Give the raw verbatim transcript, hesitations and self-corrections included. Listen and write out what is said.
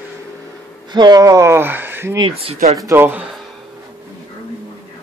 O, nic i tak to.